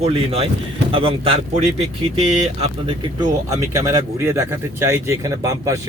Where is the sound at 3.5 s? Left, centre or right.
Centre.